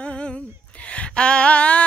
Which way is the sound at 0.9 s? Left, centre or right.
Left.